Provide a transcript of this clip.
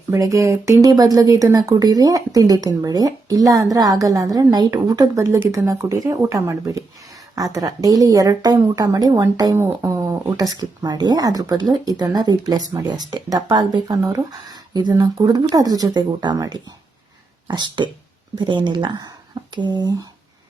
ಬೆಳಗ್ಗೆ ತಿಂಡಿ ಬದಲಿಗೆ ಇದನ್ನು ಕುಡೀರಿ, ತಿಂಡಿ ತಿನ್ಬೇಡಿ. ಇಲ್ಲ ಅಂದರೆ, ಆಗಲ್ಲ ಅಂದರೆ ನೈಟ್ ಊಟದ ಬದಲಿಗೆ ಇದನ್ನು ಕುಡೀರಿ, ಊಟ ಮಾಡಬೇಡಿ. ಆ ಥರ ಡೈಲಿ ಎರಡು ಟೈಮ್ ಊಟ ಮಾಡಿ, ಒನ್ ಟೈಮು ಊಟ ಸ್ಕಿಪ್ ಮಾಡಿ, ಅದ್ರ ಬದಲು ಇದನ್ನು ರೀಪ್ಲೇಸ್ ಮಾಡಿ ಅಷ್ಟೇ. ದಪ್ಪ ಆಗಬೇಕು ಅನ್ನೋರು ಇದನ್ನು ಕುಡಿದ್ಬಿಟ್ಟು ಅದ್ರ ಜೊತೆಗೆ ಊಟ ಮಾಡಿ ಅಷ್ಟೇ, ಬೇರೆ ಏನಿಲ್ಲ. ಓಕೆ.